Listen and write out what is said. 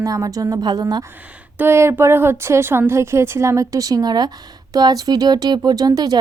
আমার জন্য ভালো না। তো এরপরে হচ্ছে সন্ধ্যায় খেয়েছিলাম একটু সিঙ্গারা। তো আজ ভিডিওটি এ পর্যন্তই।